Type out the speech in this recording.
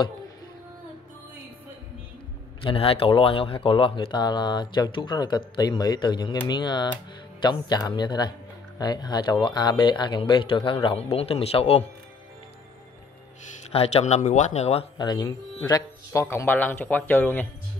Đây là hai cầu loa nha, hai cầu loa người ta là treo chút rất là tỉ mỉ từ những cái miếng chống chạm như thế này. Đấy, hai cầu loa A B A càng B, trở kháng rộng 4 tới 16 ohm, 250W nha các bác. Đây là những rack có cổng ba lăng cho các bác chơi luôn nha.